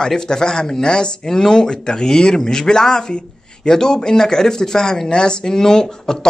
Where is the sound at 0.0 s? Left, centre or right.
Centre.